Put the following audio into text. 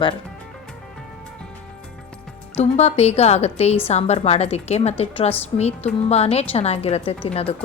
ತುಂಬ ಬೇಗ ಆಗುತ್ತೆ ಈ ಸಾಂಬಾರು ಮಾಡೋದಕ್ಕೆ ಮತ್ತು ಟ್ರಸ್ಟ್ ಮೀ, ತುಂಬಾ ಚೆನ್ನಾಗಿರುತ್ತೆ ತಿನ್ನೋದಕ್ಕೂ.